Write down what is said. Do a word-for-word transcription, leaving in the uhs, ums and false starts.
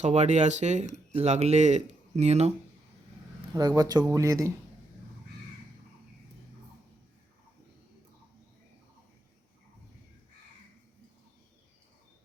সবারই আছে, লাগলে নিয়ে নাও। আর একবার চোখ বুলিয়ে দিই।